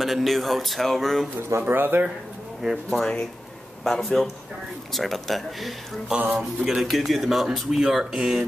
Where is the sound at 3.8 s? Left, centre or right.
Centre.